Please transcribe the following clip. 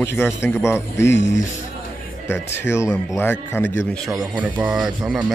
What you guys think about these? That teal and black kind of gives me Charlotte Hornet vibes. I'm not mad.